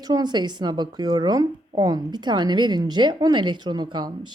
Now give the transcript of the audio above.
Elektron sayısına bakıyorum. 10. Bir tane verince 10 elektronu kalmış.